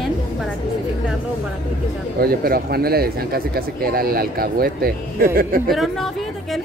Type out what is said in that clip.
Para crucificarlo o para criticarlo. Oye, pero a Juan le decían casi casi que era el alcahuete. Pero no, fíjate que él